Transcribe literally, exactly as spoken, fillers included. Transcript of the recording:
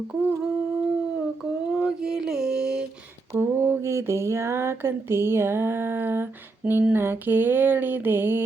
ಕುಹೂ ಕೋಗಿಲೆ ಕೂಗಿದೆ ಯಾಕಂತೀಯ, ನಿನ್ನ ಕೇಳಿದೆ.